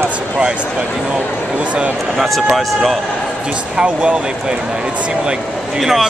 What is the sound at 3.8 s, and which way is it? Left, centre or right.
Speech, centre.